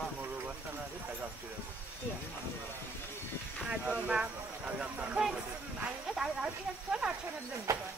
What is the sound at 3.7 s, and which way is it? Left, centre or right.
Speech, right.